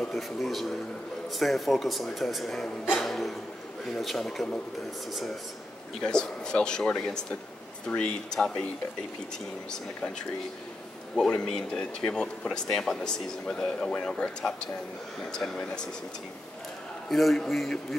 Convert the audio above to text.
Out there for leisure and staying focused on the task at hand when you're down there and, trying to come up with that success. You guys fell short against the three top eight AP teams in the country. What would it mean to be able to put a stamp on this season with a win over a top 10, 10-win SEC team? We